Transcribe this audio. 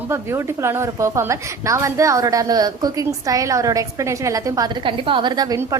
ரொம்ப பியூட்டிஃபுல்லான ஒரு பெர்ஃபார்மர். நான் வந்து அவரோட அந்த குக்கிங் ஸ்டைல், அவரோட எக்ஸ்பிளனேஷன் எல்லாத்தையும் பார்த்துட்டு கண்டிப்பாக அவர் தான் வின்.